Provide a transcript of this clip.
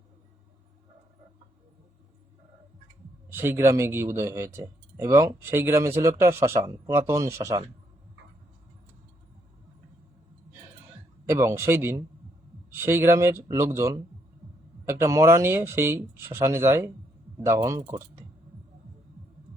সেই গ্রামে গিয়ে উদয় হয়েছে। এবং সেই গ্রামে ছিল একটা শ্মশান, পুরাতন শ্মশান। এবং সেই দিন সেই গ্রামের লোকজন একটা মরা নিয়ে সেই শ্মশানে যায় দাহন করতে।